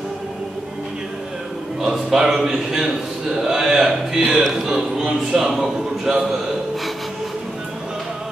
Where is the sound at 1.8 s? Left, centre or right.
Centre.